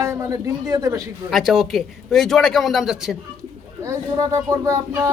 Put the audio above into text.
মানে ডিম দিয়ে দেবে শীঘ্রই। আচ্ছা ওকে, তো এই জোড়া কেমন দাম যাচ্ছেন? এই জোড়াটা পড়বে আপনার।